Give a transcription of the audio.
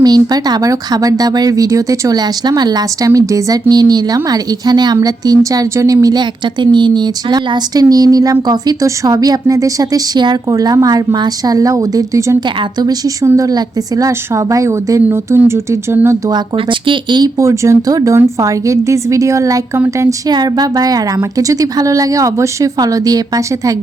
Main part, আবারও খাবার দাবারের ভিডিওতে চলে আসলাম। আর লাস্টে আমি ডেজার্ট নিয়ে নিলাম। আর এখানে আমরা 3-4 জনে মিলে একটাতে নিয়ে নিয়েছিলাম, লাস্টে নিয়ে নিলাম কফি। তো সবই আপনাদের সাথে শেয়ার করলাম। আর মাশাআল্লাহ ওদের দুজনকে এত বেশি সুন্দর লাগতেছিল। আর সবাই ওদের নতুন জুটির জন্য দোয়া করবে। আজকে এই পর্যন্ত। Don't forget this video, like, comment and share. Bye bye. আর আমাকে যদি ভালো লাগে অবশ্যই ফলো দিয়ে পাশে থাকবে।